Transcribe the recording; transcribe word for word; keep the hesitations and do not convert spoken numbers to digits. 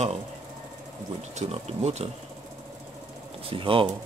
Now I'm going to turn off the motor to see how.